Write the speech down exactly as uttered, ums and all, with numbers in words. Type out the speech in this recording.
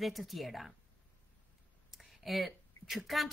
Dhe të tjera. E, që kanë.